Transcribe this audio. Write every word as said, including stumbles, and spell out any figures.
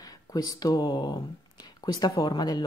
questo, questa forma del.